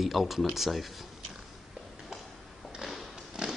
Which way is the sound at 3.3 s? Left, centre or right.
Centre.